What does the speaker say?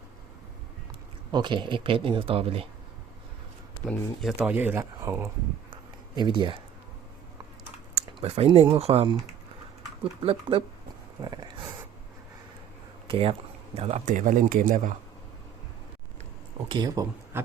โอเค Express install ไปเลย มัน install เยอะอยู่แล้วของ NVIDIA เปิดไฟหนึ่งเพื่อความปึ๊บปึ๊บปึ๊บโอเคครับ เดี๋ยวเราอัปเดตว่าเล่นเกมได้เปล่า โอเคครับผมอัป